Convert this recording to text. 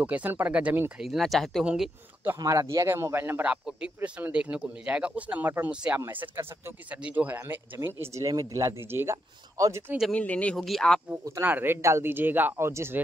Location पर अगर ज़मीन खरीदना चाहते होंगे तो हमारा दिया गया मोबाइल नंबर आपको डिस्क्रिप्शन में देखने को मिल जाएगा। उस नंबर पर मुझसे आप मैसेज कर सकते हो कि सर जी जो है हमें ज़मीन इस ज़िले में दिला दीजिएगा, और जितनी ज़मीन लेनी होगी आप वो उतना रेट डाल दीजिएगा, और जिस रेट।